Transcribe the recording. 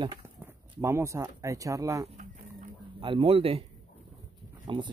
Vamos a echarla al molde. Vamos a